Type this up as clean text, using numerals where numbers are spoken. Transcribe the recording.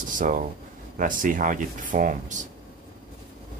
So let's see how it performs.